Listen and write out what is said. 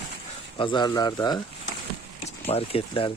Pazarlarda, marketlerde.